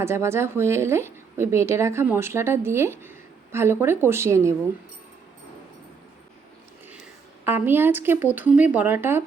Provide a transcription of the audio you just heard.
ভাজা ভাজা হয়ে এলে ওই বেটে রাখা মশলাটা দিয়ে ভালো করে কষিয়ে নেব। আমি আজকে প্রথমে বড়াটা